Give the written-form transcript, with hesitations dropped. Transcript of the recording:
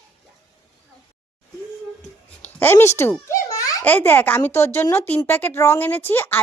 এই মিষ্টু, এই দেখ, আমি তোর জন্য 3 প্যাকেট রং এনেছি আর।